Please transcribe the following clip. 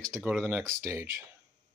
To go to the next stage.